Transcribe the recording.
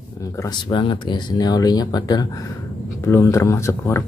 Keras banget guys ini olinya, padahal belum termasuk keluar.